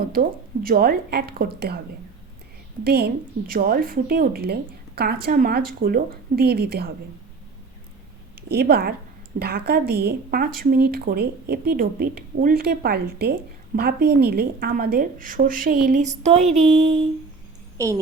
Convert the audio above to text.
মতো জল অ্যাড করতে হবে। দেন জল ফুটে উঠলে কাঁচা মাছগুলো দিয়ে দিতে হবে। এবার ঢাকা দিয়ে 5 মিনিট করে এপিট ওপিট উল্টে পাল্টে ভাপিয়ে নিলেই আমাদের সর্ষে ইলিশ তৈরি। এই।